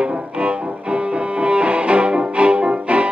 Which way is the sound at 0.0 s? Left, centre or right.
Right.